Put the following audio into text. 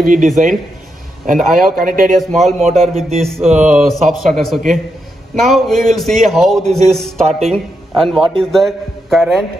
We designed, and I have connected a small motor with this soft starters. Okay, now we will see how this is starting and what is the current.